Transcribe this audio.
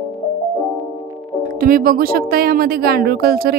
तुम्ही बघू शकता यामध्ये गांडूळ कल्चर.